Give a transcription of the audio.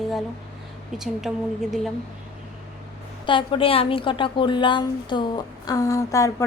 গেল, পিছনটা মুড়িয়ে দিলাম। তারপরে আমি কটা করলাম, তো তারপরে।